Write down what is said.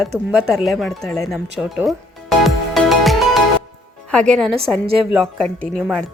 ತುಂಬ ತರಲೆ ಮಾಡ್ತಾಳೆ ನಮ್ಮ ಚೋಟು. ಹಾಗೆ ನಾನು ಸಂಜೆ ವ್ಲಾಗ್ ಕಂಟಿನ್ಯೂ ಮಾಡ್ತೀನಿ.